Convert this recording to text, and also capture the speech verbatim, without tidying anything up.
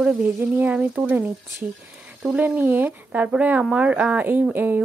করে ভেজে নিয়ে আমি তুলে নিচ্ছি। তুলে নিয়ে তারপরে আমার এই এই।